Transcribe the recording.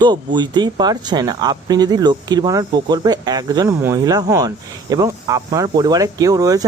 তো বুঝতেই পারছেন, আপনি যদি লক্ষ্মীর ভাণ্ডার প্রকল্পে একজন মহিলা হন এবং আপনার পরিবারে কেউ রয়েছে।